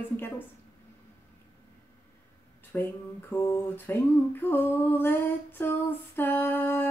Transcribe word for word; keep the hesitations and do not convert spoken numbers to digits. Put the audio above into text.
And girls. Twinkle, twinkle, little star.